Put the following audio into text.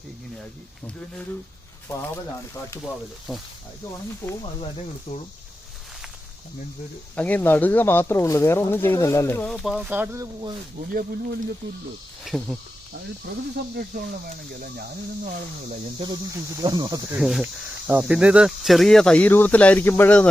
ഇങ്ങനെയാക്കി. ഇത് പിന്നെ ഒരു പാവലാണ്, കാട്ടുപാവല്. അത് ഉണങ്ങിപ്പോവും, അത് തന്നെ കിളുത്തോളും. അങ്ങനത്തെ ഒരു അങ്ങേ നടുക മാത്രമേ ഉള്ളൂ, വേറെ ഒന്നും ചെയ്യുന്നില്ല അല്ലേ? കാട്ടിൽ ഭൂമിയെ പുല്ല് പോലും ചെത്തൂല്ലോ. അങ്ങനെ പ്രകൃതി സംരക്ഷണം വേണമെങ്കിൽ, അല്ല ഞാനിതൊന്നും ആളൊന്നുമില്ല, എന്റെ പറ്റി കുഴിച്ചിട്ടാന്ന് മാത്രമേ. പിന്നെ ഇത് ചെറിയ തൈ രൂപത്തിലായിരിക്കുമ്പോൾ.